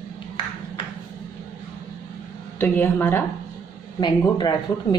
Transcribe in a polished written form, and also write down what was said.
तो ये हमारा mango dry fruit.